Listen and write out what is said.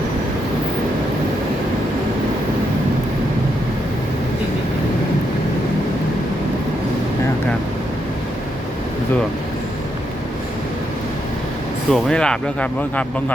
นะครับ โชคมีลาภเด้อครับ เบิ่งครับ เบิ่งครับ